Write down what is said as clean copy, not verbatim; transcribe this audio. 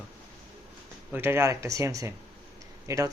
ওইটারই আরেকটা same same, এটা।